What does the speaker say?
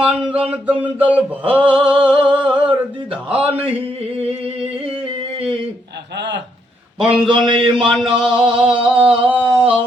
માંજન તમ દલ ભર દીધા નહીં, પણ જોને માનવ.